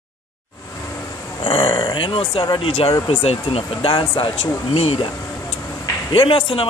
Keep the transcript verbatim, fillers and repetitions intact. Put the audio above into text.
You know, Sarah D J representing of Dancehall Truth Media. You hear me saying?